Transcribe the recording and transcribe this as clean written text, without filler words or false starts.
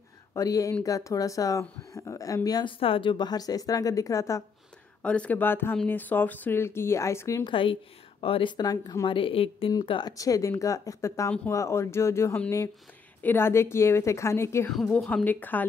और ये इनका थोड़ा सा एम्बियंस था जो बाहर से इस तरह का दिख रहा था। और उसके बाद हमने सॉफ्ट स्विल की ये आइसक्रीम खाई और इस तरह हमारे एक दिन का अच्छे दिन का इख्तिताम हुआ। और जो जो हमने इरादे किए हुए थे खाने के वो हमने खा।